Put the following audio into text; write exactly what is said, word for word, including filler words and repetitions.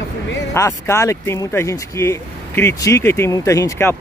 As calhas, que tem muita gente que critica e tem muita gente que apoia.